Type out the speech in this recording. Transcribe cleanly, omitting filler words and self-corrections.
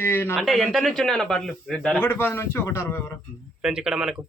అంటే ఎంత నుంచి ఉన్నాయన్న బర్రెలు ధర? 1.10 నుంచి 1.60 వరకు ఉంది. ఫ్రెండ్స్, ఇక్కడ మనకు.